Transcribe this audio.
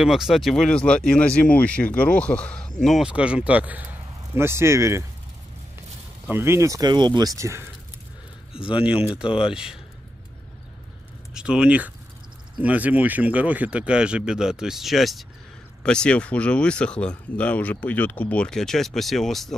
Кстати, вылезла и на зимующих горохах, но, скажем так, на севере, там в Винницкой области, звонил мне товарищ, что у них на зимующем горохе такая же беда. То есть часть посевов уже высохла, да, уже идет к уборке, а часть посевов